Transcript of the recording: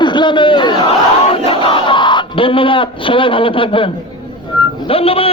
ইসলামী। ধন্যবাদ, সবাই ভালো থাকবেন। ধন্যবাদ।